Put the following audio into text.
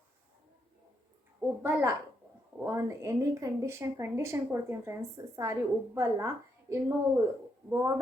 ಉಬ್ಬಲ್ಲ. ಒಂದು any condition ಕೊಡ್ತೀನಿ friends, ಸಾರಿ ಉಬ್ಬಲ್ಲ. ಇನ್ನು ಬೋರ್ಡ್.